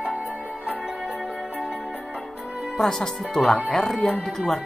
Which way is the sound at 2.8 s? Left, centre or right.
Centre.